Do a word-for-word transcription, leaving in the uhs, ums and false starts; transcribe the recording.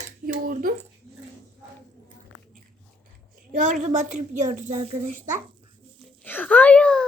Yoğurdu. Yoğurdu batırıp yiyoruz arkadaşlar. Hayır.